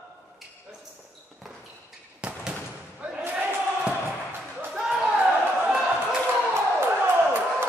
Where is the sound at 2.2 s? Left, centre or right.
Centre.